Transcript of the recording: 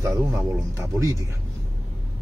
Stata una volontà politica.